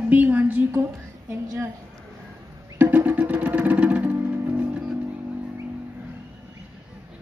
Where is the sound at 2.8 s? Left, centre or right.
Right.